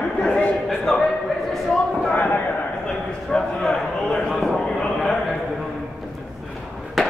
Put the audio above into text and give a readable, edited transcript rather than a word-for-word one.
Let's go. Raise your shoulder guard. It's like you.